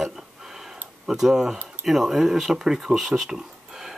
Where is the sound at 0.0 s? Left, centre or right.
Centre.